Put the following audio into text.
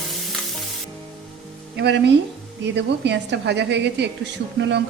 এবার আমি দিয়ে দেবো, পেঁয়াজটা ভাজা হয়ে গেছে, একটু শুকনো লঙ্কা।